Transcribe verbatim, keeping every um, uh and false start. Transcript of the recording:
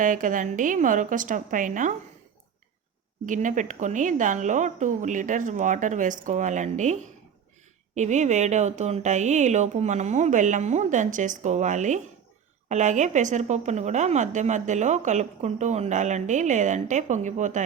కదండి, మరొక స్టవ్ పైన గిన్నె పెట్టుకొని దానిలో two litres water వేసుకోవాలండి. ఇవి వేడి అవుతూ ఉంటాయి. ఈలోపు మనము బెల్లము దంచేసుకోవాలి. అలాగే పెసరపప్పును కూడా మధ్య మధ్యలో కలుపుకుంటూ ఉండాలండి, లేదంటే పొంగిపోతాయి.